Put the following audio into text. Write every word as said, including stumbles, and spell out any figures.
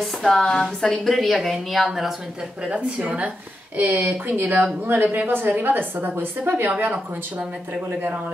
Questa, questa libreria che è Nial nella sua interpretazione, mm-hmm. E quindi la, una delle prime cose che è arrivata è stata questa, e poi piano piano ho cominciato a mettere quelle che erano le